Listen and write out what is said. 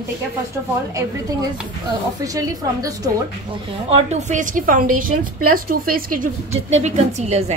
ठीक है, first of all everything is officially from the store. और टू फेस की foundation plus two face के जो जितने भी कंसीलर्स हैं।